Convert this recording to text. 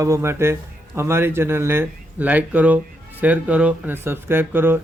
માટે અમારી ચેનલને લાઈક કરો, શેર કરો અને સબસ્ક્રાઈબ કરો.